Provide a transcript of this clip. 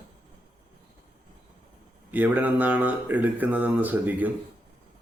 എവിടെ നിന്നാണ് എടുക്കുന്നതെന്ന് ശ്രദ്ധിക്കും.